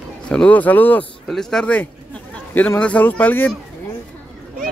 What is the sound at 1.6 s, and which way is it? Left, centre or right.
Speech, centre.